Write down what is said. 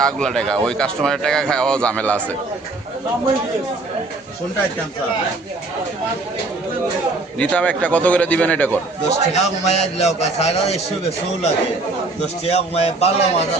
আগলা টাকা, ওই কাস্টমারের টাকা খাওয়াও ঝামেলা আছে। কোনটা আইতাম স্যার? নিতাম একটা, কত করে দিবেন এটা কর? 10 টাকা কমাইয়া দিলে 4100 বেশিও লাগে। 10 টাকা কমাই ভালো মাছ।